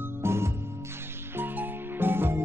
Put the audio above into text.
(no speech)